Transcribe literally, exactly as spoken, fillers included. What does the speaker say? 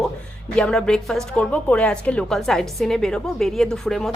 গিয়ে আমরা ব্রেকফাস্ট করব, করে আজকে লোকাল সাইট সিনে বেরোবো, বেরিয়ে দুপুরের মধ্যে।